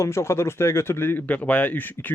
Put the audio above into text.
Olmuş, o kadar ustaya götürdü. Bayağı 2